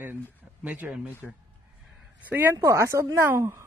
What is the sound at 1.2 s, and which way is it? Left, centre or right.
Speech, centre.